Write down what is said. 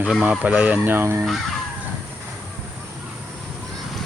Sa mga palayan niyang.